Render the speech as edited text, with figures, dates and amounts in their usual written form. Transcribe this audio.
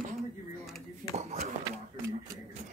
Moment you realize you can't.